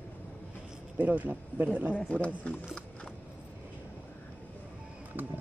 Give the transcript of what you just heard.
Pero las puras sí.